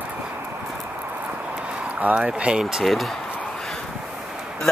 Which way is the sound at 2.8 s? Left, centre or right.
Centre.